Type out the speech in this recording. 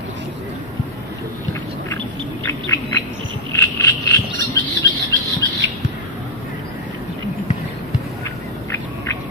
(no speech)